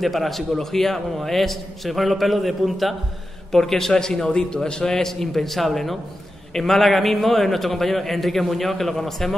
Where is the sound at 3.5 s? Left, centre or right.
Centre; by 4.9 s left.